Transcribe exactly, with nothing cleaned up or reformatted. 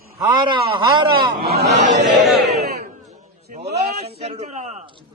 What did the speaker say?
హార హార. భోళాశంకరుడు.